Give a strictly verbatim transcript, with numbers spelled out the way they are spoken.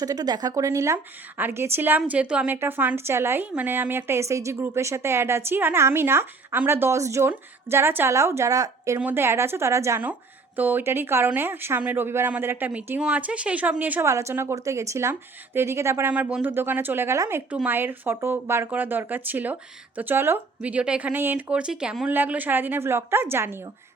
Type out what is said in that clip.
সাথে একটু দেখা করে নিলাম। আর গেছিলাম যেহেতু আমি একটা ফান্ড চালাই, মানে আমি একটা এসএইচজি গ্রুপের সাথে অ্যাড আছি, মানে আমি না, আমরা দশজন যারা চালাও, যারা এর মধ্যে অ্যাড আছো তারা জানো। তো ওইটারই কারণে সামনে রবিবার আমাদের একটা মিটিংও আছে, সেই সব নিয়ে সব আলোচনা করতে গেছিলাম। তো এদিকে তারপরে আমার বন্ধুর দোকানে চলে গেলাম, একটু মায়ের ফটো বার করার দরকার ছিল। তো চলো ভিডিওটা এখানেই এন্ড করছি। কেমন লাগলো সারাদিনের ভ্লগটা জানিও।